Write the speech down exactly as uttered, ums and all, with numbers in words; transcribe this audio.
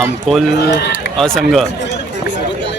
आमकोल Assandh.